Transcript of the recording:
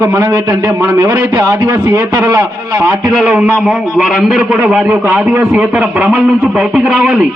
మనం ఏంటంటే మనం ఎవరైతే ఆదివాసీ ఏతరుల పార్టీలలో ఉన్నామో వారందరూ కూడా వారి యొక్క ఆదివాసీ ఏతర భ్రమల నుంచి బయటికి రావాలి.